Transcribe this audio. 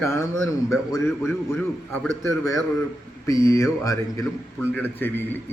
കാണുന്നതിന് മുമ്പേ ഒരു ഒരു ഒരു അവിടുത്തെ ഒരു വേറൊരു PAയോ ആരെങ്കിലും പുള്ളിയുടെ ചെവിയിൽ.